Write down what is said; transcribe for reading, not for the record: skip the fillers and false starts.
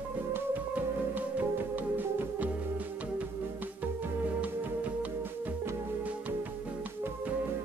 (no speech)